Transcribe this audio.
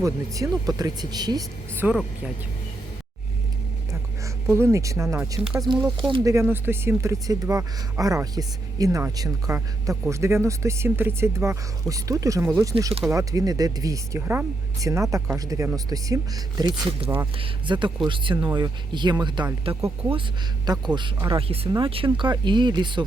В одну ціну по 36,45. Так, полунична начинка з молоком 97,32, арахіс і начинка також 97,32. Ось тут уже молочний шоколад, він іде 200 грам, ціна така ж 97,32. За такою ж ціною є мигдаль та кокос, також арахіс і начинка і лісовий.